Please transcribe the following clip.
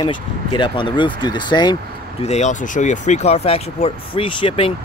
Get up on the roof, do the same. Do they also show you a free Carfax report, free shipping?